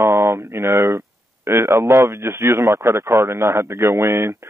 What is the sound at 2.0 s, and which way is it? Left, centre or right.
Speech, right.